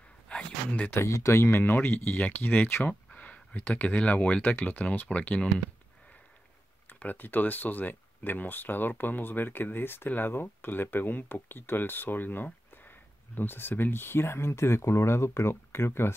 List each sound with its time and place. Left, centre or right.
0.3 s a sound: centre
1.0 s speech: left
1.6 s speech: left
7.0 s speech: left